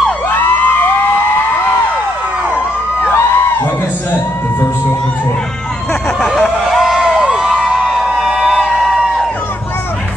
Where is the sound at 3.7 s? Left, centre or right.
Left.